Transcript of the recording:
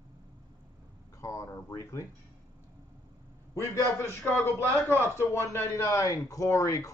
Connor Brickley. We've got for the Chicago Blackhawks to 199, Corey